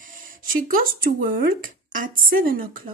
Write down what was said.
She goes to work at 7 o'clock.